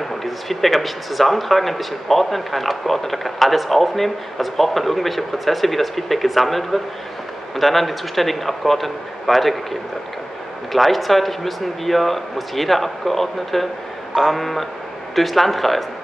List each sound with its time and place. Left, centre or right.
0.1 s speech: centre